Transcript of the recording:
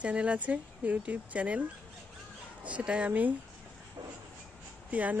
Channel আছে, YouTube channel, সেটাই আমি পিয়ানো।